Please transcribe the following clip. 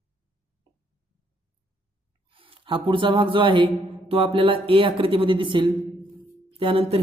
हा पुढचा भाग जो आहे तो आपल्याला ए आकृतीमध्ये दिसेल. त्यानंतर.